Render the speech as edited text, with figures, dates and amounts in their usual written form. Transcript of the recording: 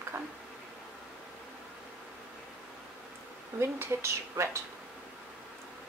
Kann. Vintage Red.